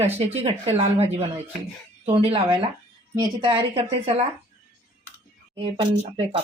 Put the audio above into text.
रश्श्याची घट्ट लाल भाजी बनवायची तोंडी लावायला. मी याची तयारी करते, चला. हे पण आपले.